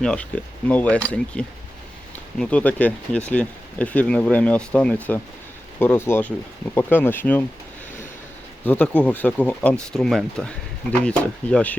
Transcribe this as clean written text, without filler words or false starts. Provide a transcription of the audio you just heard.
Няшки новесенькі. Ну, то таке, якщо ефірне время останеться, порозлажую. Ну, поки начнем з такого всякого інструмента. Дивіться, ящик.